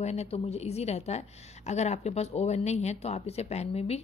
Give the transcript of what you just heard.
Oven है तो मुझे इजी रहता है, अगर आपके पास ओवन नहीं है तो आप इसे पैन में भी।